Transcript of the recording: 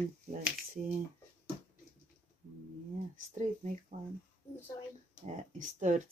Let's see. Yeah, straight make line. I'm sorry. Yeah, it's third.